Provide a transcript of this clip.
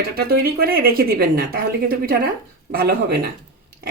ব্যাটারটা তৈরি করে রেখে দিবেন না, তাহলে কিন্তু পিঠাটা ভালো হবে না।